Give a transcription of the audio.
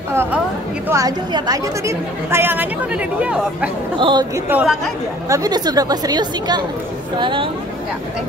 Oh, gitu aja, lihat aja tuh di tayangannya kan udah dijawab. Oh gitu. Ulang aja. Tapi udah seberapa serius sih, Kak, sekarang? Ya, thank.